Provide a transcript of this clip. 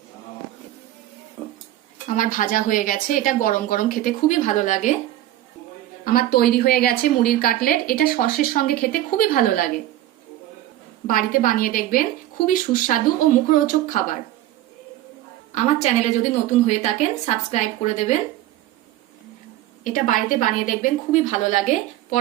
আমার ভাজা হয়ে গেছে। এটা গরম গরম খেতে খুবই ভালো লাগে। আমার তৈরি হয়ে গেছে মুড়ির কাটলেট। এটা সসের সঙ্গে খেতে খুবই ভালো লাগে। বাড়িতে বানিয়ে দেখবেন, খুবই সুস্বাদু ও মুখরোচক খাবার। আমার চ্যানেলে যদি নতুন হয়ে থাকেন সাবস্ক্রাইব করে দেবেন। এটা বাড়িতে বানিয়ে দেখবেন, খুবই ভালো লাগে।